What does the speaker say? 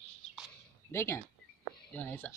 देखें, जो ऐसा।